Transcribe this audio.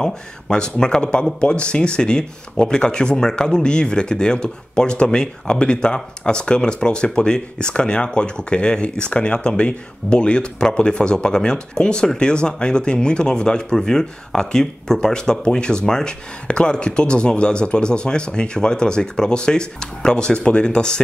Mas o Mercado Pago pode sim inserir o aplicativo Mercado Livre aqui dentro, pode também habilitar as câmeras para você poder escanear código QR, escanear também boleto para poder fazer o pagamento. Com certeza ainda tem muita novidade por vir aqui por parte da Point Smart. É claro que todas as novidades e atualizações a gente vai trazer aqui para vocês poderem estar